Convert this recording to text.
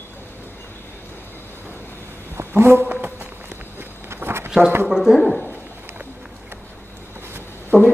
हम लोग शास्त्र पढ़ते हैं ना, तो।